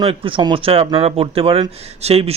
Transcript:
একটু সমস্যায় আপনারা পড়তে পারেন, সেই বিষয়।